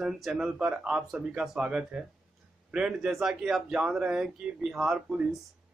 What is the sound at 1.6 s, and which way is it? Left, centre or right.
Speech, right.